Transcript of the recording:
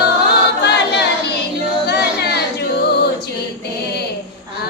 Gopala నిన్నుగన చూచితే.